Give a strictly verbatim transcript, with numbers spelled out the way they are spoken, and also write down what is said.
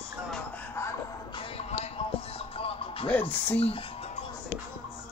Red Sea.